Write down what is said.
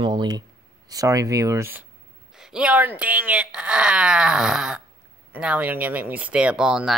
Sorry, viewers. You're dang it! Ah! Now you're gonna make me stay up all night.